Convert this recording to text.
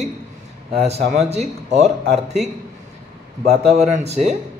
सामाजिक और आर्थिक वातावरण से।